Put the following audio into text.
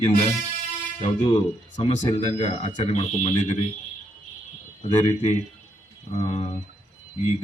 ಇಂದ ಯಾವುದೂ ಸಮಸ್ಯೆ ಇಲ್ದಂಗೆ ಆಚರಣೆ ಮಾಡ್ಕೊಂಡು ಬಂದಿದ್ದೀರಿ. ಅದೇ ರೀತಿ ಈ.